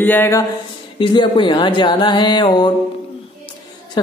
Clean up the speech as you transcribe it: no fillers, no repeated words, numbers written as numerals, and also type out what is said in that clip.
जाएगा। इसलिए आपको यहाँ जाना है और।